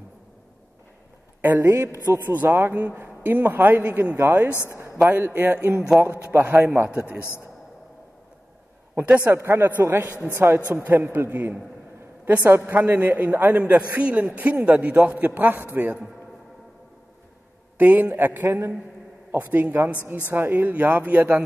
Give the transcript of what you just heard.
Er lebt sozusagen im Heiligen Geist, weil er im Wort beheimatet ist. Und deshalb kann er zur rechten Zeit zum Tempel gehen. Deshalb kann er in einem der vielen Kinder, die dort gebracht werden, den erkennen, auf den ganz Israel, ja, wie er dann